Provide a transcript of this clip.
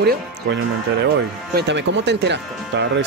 Murió? Coño, me enteré hoy. Cuéntame, ¿cómo te enteraste? Estaba.